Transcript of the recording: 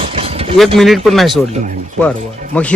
एक मिनिट पण नाही सोडलं. नाही. बरं बरं मग.